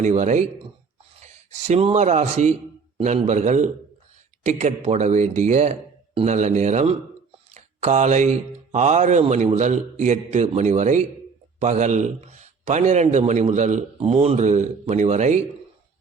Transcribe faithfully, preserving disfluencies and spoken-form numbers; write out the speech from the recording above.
மணி வரை. சிம்ம ராசி நண்பர்கள் டிக்கெட் போட வேண்டிய நல்ல நேரம் காலை ஆறு மணி முதல் எட்டு மணி வரை, பகல் பன்னிரண்டு மணி முதல் மூன்று மணி வரை.